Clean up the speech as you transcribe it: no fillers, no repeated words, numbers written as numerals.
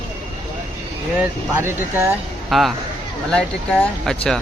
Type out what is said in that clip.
ये पहाड़ी टिक्का है। हाँ। मलाई टिक्का है। अच्छा।